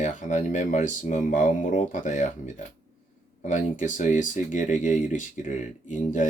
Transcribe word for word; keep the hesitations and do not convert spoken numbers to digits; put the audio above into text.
하나님의 말씀은 마음으로 받아야 합니다. 하나님께서 에스겔에게 이르시기를 인자야.